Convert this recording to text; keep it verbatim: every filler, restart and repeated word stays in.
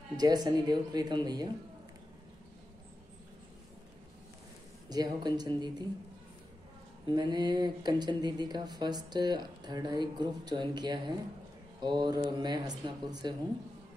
जय शनिदेव प्रीतम भैया, जय हो कंचन दीदी। मैंने कंचन दीदी का first third eye group join किया है और मैं हसनापुर से हूँ।